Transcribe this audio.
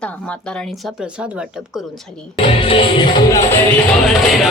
माता राणीचा प्रसाद वाटप करून झाली.